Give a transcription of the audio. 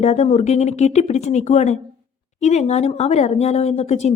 വിടാതെ മുറുകെ ഇങ്ങനെ കെട്ടിപ്പിടിച്ച് നിൽക്കുവാണ്. ഇതെങ്ങാനും അവരറിഞ്ഞാലോ എന്നൊക്കെ.